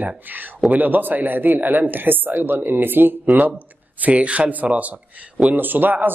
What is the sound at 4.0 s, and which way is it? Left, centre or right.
Speech, right.